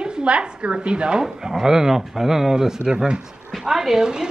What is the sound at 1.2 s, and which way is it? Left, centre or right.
A woman's voice, centre.